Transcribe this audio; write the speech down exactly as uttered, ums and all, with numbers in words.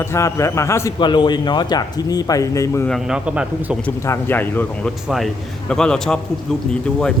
ธาตุแวะมา ห้าสิบ กว่าโลเองเนาะจากที่นี่ไปในเมืองเนาะก็มาทุ่งสงชุมทางใหญ่เลยของรถไฟ แล้วก็เราชอบรูปรูปนี้ด้วย